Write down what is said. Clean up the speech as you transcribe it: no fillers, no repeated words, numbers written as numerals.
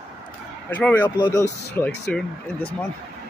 I should probably upload those like soon in this month.